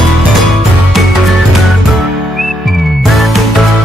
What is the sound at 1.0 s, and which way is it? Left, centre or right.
Music, centre.